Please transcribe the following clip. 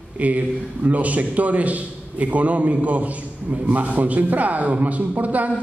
Los sectores económicos más concentrados, más importantes.